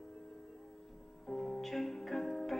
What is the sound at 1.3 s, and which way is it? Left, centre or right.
Music, centre.